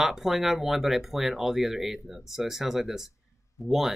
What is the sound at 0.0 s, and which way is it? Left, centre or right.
Speech, centre.